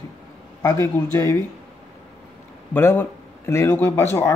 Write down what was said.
આ કંઈક ઉર્જા એવી, બરાબર? એટલે એ લોકોએ પાછો.